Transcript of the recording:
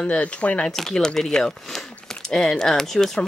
The 29 Tequila video, and she was from